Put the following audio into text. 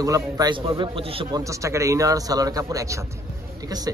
এগুলো প্রাইস পড়বে 2550 টাকার, ইনার সালোয়ার কাপড় একসাথে, ঠিক আছে।